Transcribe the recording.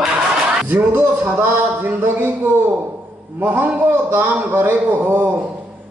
जिउँदो छँदा जिन्दगीको महँगो दाम गरेको हो।